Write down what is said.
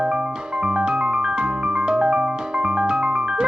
(no speech)